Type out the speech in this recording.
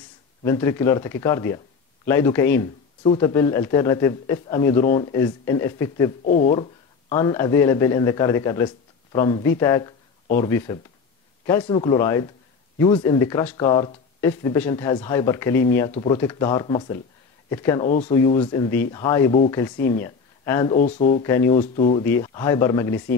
Ventricular tachycardia. Lidocaine, suitable alternative if amiodarone is ineffective or unavailable in the cardiac arrest from VTach or VFib. Calcium chloride used in the crash cart if the patient has hyperkalemia to protect the heart muscle. It can also use in the hypocalcemia and also can use to the hypermagnesemia.